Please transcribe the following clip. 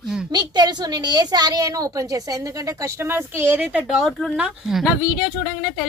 మీకు తెలుసు నేను ఏ శారీ అయినా ఓపెన్ చేస్తాను, ఎందుకంటే కస్టమర్స్ కి ఏదైతే డౌట్లు ఉన్నా నా వీడియో చూడంగానే.